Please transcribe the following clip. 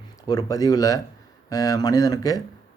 ஒரு பதிவில் மனிதனுக்கு.